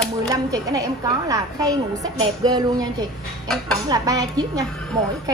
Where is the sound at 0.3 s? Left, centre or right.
Centre.